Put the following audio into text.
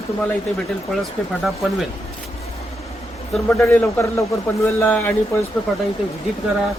तुम्हाला इथे भेटेल पळस्पे फाटा, पनवेल. तर मंडळी, लवकरात लवकर पनवेलला आणि पळस्पे फाटा इथे व्हिजिट करा.